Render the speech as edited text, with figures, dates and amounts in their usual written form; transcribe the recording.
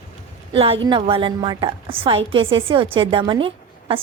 Login అవ్వాలన్నమాట. Swipe చేసేసి వచ్చేద్దామని.